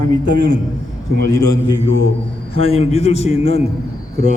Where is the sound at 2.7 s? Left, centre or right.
Left.